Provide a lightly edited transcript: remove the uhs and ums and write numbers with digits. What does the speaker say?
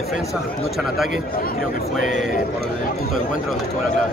Defensa, lucha en ataque, creo que fue por el punto de encuentro donde estuvo la clave.